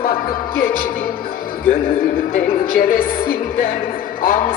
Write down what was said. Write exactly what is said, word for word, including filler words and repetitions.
Bakıp geçtin gönül penceresinden.